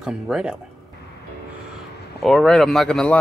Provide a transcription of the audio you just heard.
Come right out. All right, I'm not gonna lie.